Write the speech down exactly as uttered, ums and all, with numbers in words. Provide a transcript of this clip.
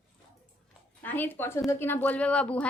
নাহিদ, পছন্দ কিনা বলবে বাবু। হ্যাঁ।